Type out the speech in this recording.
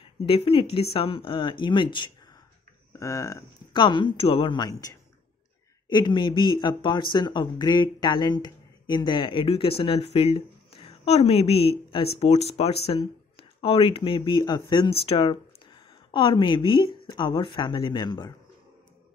Definitely some image come to our mind. It may be a person of great talent in the educational field, or maybe a sports person, or it may be a film star, or maybe our family member.